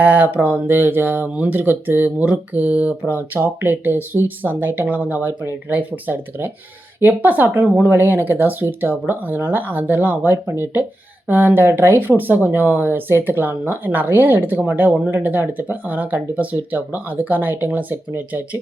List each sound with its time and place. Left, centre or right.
0.0 s speech: right
10.4 s speech: right
11.3 s speech: right